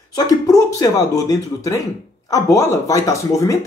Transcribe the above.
Só que para o observador dentro do trem, a bola vai estar se movimentando.